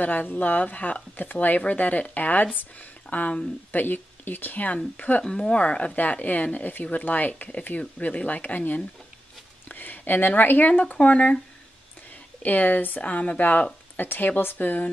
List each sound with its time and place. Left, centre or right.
0.0 s speech: left
5.2 s speech: centre; by 8.8 s left
9.7 s a sound: left
10.7 s a woman's voice: left
12.4 s a woman's voice: left